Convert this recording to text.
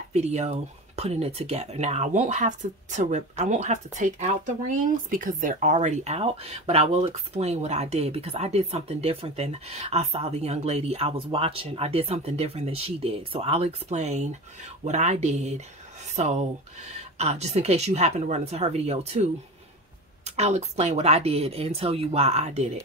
Video putting it together. Now I won't have to rip, I won't have to take out the rings because they're already out, but I will explain what I did because I did something different than I saw the young lady I was watching. I did something different than she did. So I'll explain what I did. So just in case you happen to run into her video too, I'll explain what I did and tell you why I did it.